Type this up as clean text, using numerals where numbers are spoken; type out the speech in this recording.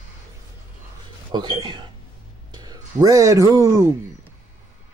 Okay. Red Hoon.